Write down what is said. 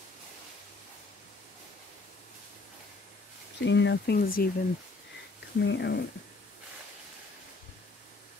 See, nothing's even coming out.